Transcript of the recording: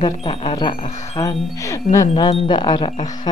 Ara Achan, Nananda Ara.